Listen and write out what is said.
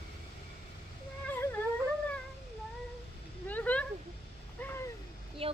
귀여워.